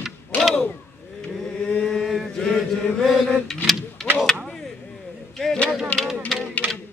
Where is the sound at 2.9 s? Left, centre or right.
Centre.